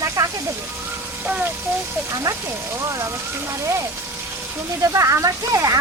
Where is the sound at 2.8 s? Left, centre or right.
Right.